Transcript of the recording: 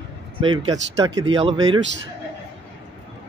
Maybe got stuck in the elevators.